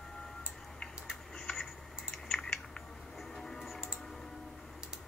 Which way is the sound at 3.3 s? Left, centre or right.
Centre.